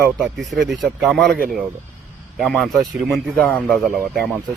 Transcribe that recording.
होता, तिसऱ्या देशात कामाला गेलेला होता. त्या माणसा श्रीमंतीचा अंदाजा लावा, त्या माणसा.